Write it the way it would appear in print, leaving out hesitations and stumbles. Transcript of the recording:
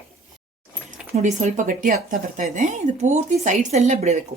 ನೋಡಿ, ಸ್ವಲ್ಪ ಗಟ್ಟಿ ಆಗ್ತಾ ಬರ್ತಾ ಇದೆ. ಇದು ಪೂರ್ತಿ ಸೈಡ್ಸ್ ಎಲ್ಲ ಬಿಡಬೇಕು.